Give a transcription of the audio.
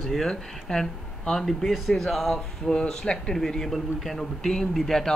here, and on the basis of selected variable we can obtain the data.